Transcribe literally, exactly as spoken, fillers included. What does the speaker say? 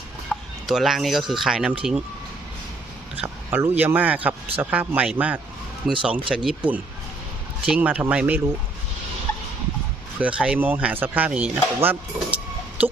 ตัวล่างนี่ก็คือคายน้ำทิ้ง นะครับมารุยาม่าครับ สภาพใหม่มาก มือสองจากญี่ปุ่น ทิ้งมาทำไมไม่รู้ เผื่อใครมองหาสภาพอย่างนี้นะ ผมว่า ทุก